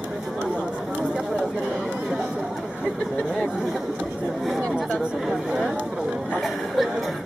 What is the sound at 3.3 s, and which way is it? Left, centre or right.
Speech, centre.